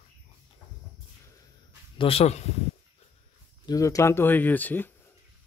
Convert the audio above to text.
দর্শক, যদিও ক্লান্ত হয়ে গিয়েছি।